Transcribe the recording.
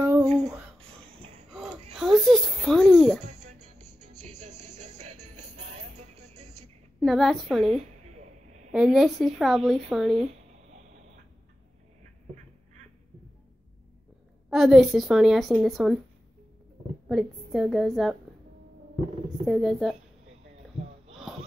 Oh, how is this funny? Now that's funny. And this is probably funny. Oh, this is funny. I've seen this one. But it still goes up. Still goes up.